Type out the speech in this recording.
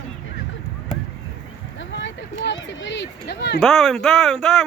Давайте, хлопці, беріть, давай. Давим, давим, давим.